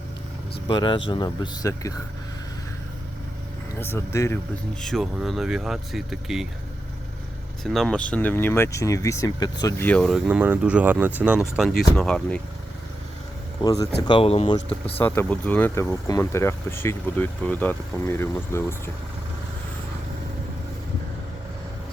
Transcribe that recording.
Збережена без всяких задирів, без нічого. На навігації такий. Ціна машини в Німеччині 8500 євро. Як на мене, дуже гарна ціна, але стан дійсно гарний. Кого зацікавило, можете писати або дзвонити, або в коментарях пишіть, буду відповідати по мірі можливості.